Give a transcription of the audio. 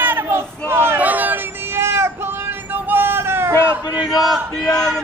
Animal slaughter! Polluting the air, polluting the water! Profiting off the animal.